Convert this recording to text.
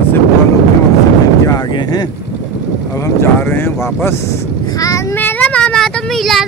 से पूरा लोग के वहाँ से मिल के आ गए हैं। अब हम जा रहे हैं वापस। हाँ, मेरा मामा तो मिला।